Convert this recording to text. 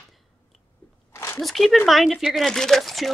Just keep in mind if you're going to do this too,